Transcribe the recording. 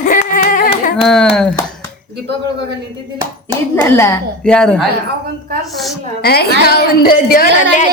ಹಾ. ದೀಪ ಬೆಳಗಾಗ ನಿಂತಿದ್ದಿಲ್ಲ. ಇದ್ನಲ್ಲ. ಯಾರು? ಅವಾಗೊಂದ್ ಕಾಲ್ ಬರಲ್ಲ. ಒಂದು ದೇವರಲ್ಲಿ.